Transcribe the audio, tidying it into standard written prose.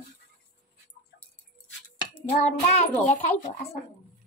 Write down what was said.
ଭଣ୍ଡା କିଏ ଖାଇବ, ଆସ।